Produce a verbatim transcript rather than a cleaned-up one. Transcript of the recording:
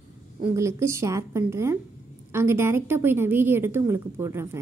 உங்களுக்கு ஷேர் பண்ணுறேன். அங்கே டேரெக்டாக போய் நான் வீடியோ எடுத்து உங்களுக்கு போடுறேன் ஃப்ரெண்ட்ஸ்.